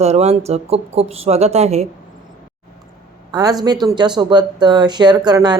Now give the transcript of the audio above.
सर्वांचं खूप खूप स्वागत आहे. आज मी तुमच्यासोबत शेअर करणार.